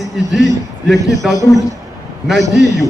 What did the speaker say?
І дій, які дадуть надію.